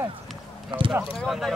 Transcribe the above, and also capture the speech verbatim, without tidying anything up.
Bravo, bravo, bravo.